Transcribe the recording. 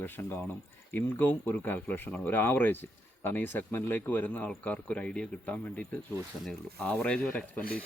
കാണും, ഇൻകവും ഒരു കാൽക്കുലേഷൻ കാണും, ഒരു ആവറേജ്. കാരണം ഈ സെഗ്മെൻറ്റിലേക്ക് വരുന്ന ആൾക്കാർക്ക് ഒരു ഐഡിയ കിട്ടാൻ വേണ്ടിയിട്ട് ചോദിച്ചതേ ഉള്ളൂ. ആവറേജ് ഒരു എക്സ്പെൻഡിച്ചർ.